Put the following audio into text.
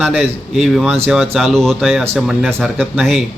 ही विमानसेवा चालू होत आहे असे म्हणण्यास हरकत नाही.